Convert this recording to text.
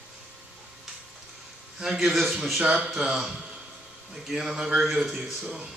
I'll give this one a shot. Again, I'm not very good at these, so.